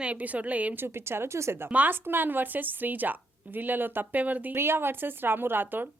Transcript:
Episode లో ఏం చూపించారో చూసేద్దాం. Mask man versus Sreeja, వీళ్ళలో తప్పెవరిది? ప్రియా వర్సెస్ రాము రాథోడ్.